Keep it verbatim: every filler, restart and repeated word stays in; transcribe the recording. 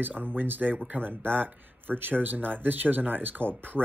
On Wednesday, we're coming back for Chosen Night. This Chosen Night is called Prep.